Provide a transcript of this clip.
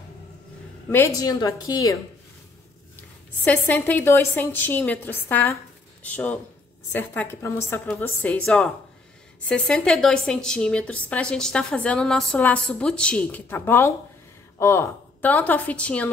Medindo aqui, 62 centímetros, tá? Deixa eu acertar aqui pra mostrar pra vocês, ó. 62 centímetros pra gente tá fazendo o nosso laço boutique, tá bom? Ó, tanto a fitinha no